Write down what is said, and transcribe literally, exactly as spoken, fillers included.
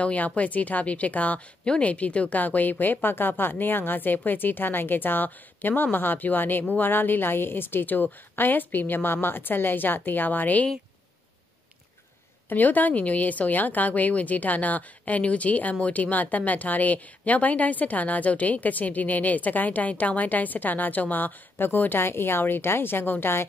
သုံးရာဖွဲ့စည်းထားပြီးဖြစ်ကာ မြို့နယ်ပြည်သူ့ကာကွယ်ရေးအဖွဲ့ ပကဖ နှစ်ရာ့ငါးဆယ်ဖွဲ့စည်းထားနိုင်ခဲ့ကြောင်း မြန်မာမဟာဗျူဟာနှင့်မူဝါဒလေ့လာရေး Institute I S P မြန်မာမှအချက်အလက်အရသိရပါသည်။ အမျိုးသားညီညွတ်ရေးအစိုးရကာကွယ်ရေးဝန်ကြီးဌာန N U G M O D မှသတ်မှတ်ထားတဲ့ မြောက်ပိုင်းတိုင်းစစ်ဌာနချုပ်တွင် ကချင်ပြည်နယ်နဲ့ စစ်ကိုင်းတိုင်းတောင်ပိုင်းတိုင်းစစ်ဌာနချုပ်မှာ ပဲခူးတိုင်း၊ဧရာဝတီတိုင်း၊ရန်ကုန်တိုင်း